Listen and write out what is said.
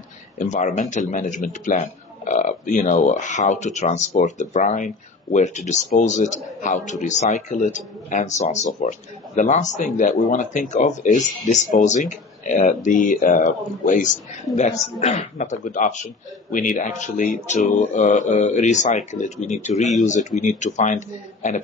Environmental management plan, how to transport the brine, where to dispose it, how to recycle it, and so on and so forth. The last thing that we want to think of is disposing the waste. That's not a good option. We need actually to recycle it. We need to reuse it. We need to find an